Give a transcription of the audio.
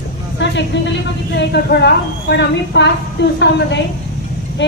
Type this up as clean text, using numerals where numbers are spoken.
Sir, technically बघितलं एक आठवडा, पण आम्ही 5 दिवसामध्ये.